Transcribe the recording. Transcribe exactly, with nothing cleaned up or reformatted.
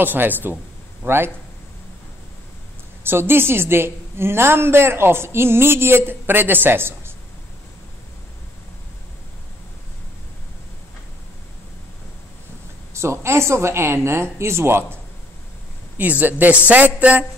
Also has two, right? So this is the number of immediate predecessors. So S of n is what? Is the set.